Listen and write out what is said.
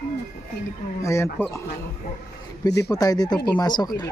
Pwede po. Ayan po. Pwede po tayo dito pumasok. Pwede.